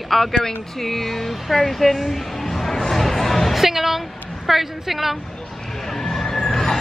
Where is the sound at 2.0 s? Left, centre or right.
Centre.